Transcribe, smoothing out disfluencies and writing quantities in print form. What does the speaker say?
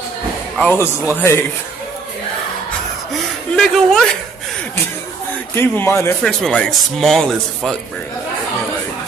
I was like, nigga, what? Keep in mind, that freshman like small as fuck, bro. Like,